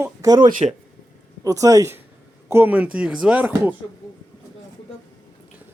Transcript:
Коротше, оцей комент їх зверху. Щоб був. Куди?